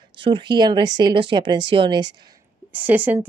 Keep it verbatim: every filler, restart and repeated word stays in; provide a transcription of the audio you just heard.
Surgían recelos y aprensiones. Se sentía